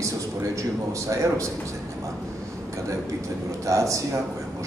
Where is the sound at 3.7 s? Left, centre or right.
Right.